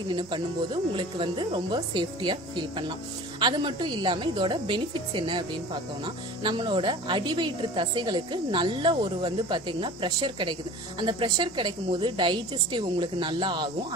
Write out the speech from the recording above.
நின்று பண்ணும்போது உங்களுக்கு வந்து ரொம்ப சேஃப்டியா ஃபீல் பண்ணலாம். அது மட்டும் இல்லாம இதோட பெனிஃபிட்ஸ் என்ன அப்படின்னு பார்த்தோம்னா, நம்மளோட அடிவயிற்று தசைகளுக்கு நல்ல ஒரு வந்து பாத்தீங்கன்னா ப்ரெஷர் கிடைக்குது. அந்த ப்ரெஷர் கிடைக்கும் போது டைஜஸ்டிவ் உங்களுக்கு நல்லா ஆகும்.